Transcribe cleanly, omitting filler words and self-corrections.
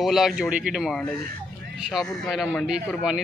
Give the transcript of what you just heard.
2 लाख जोड़ी की डिमांड है जी। शाहपुर कांजरा मंडी कुर्बानी।